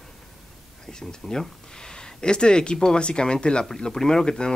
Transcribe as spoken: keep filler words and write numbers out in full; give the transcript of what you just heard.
Ahí se encendió. Este equipo básicamente la, lo primero que tenemos